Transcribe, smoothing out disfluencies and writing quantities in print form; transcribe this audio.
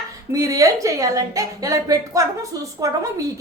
మీరు ఏం చేయాలంటే ఇలా పెట్టుకోవడము, చూసుకోవడము, మీకు.